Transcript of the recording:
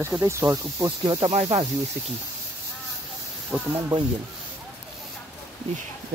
Parece que eu dei sorte, o poço aqui vai tá mais vazio esse aqui. Vou tomar um banho dele. Ixi.